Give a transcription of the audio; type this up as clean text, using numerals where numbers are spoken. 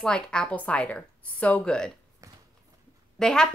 Like apple cider. So good. They have